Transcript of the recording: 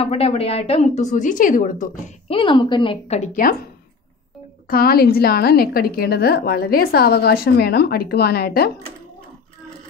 അവിടെ അവിടെയായിട്ട് മുട്ടുസൂചി ചെയ്ത് കൊടുത്തു. ഇനി നമുക്ക് നെക്കടിക്കാം. 1/4 ഇഞ്ചിലാണ് നെക്കടിക്കേണ്ടത്. വളരെ സാവകാശം വേണം അടിക്കുവാനായിട്ട്.